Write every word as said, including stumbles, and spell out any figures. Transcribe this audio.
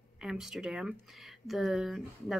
Amsterdam, the Netherlands.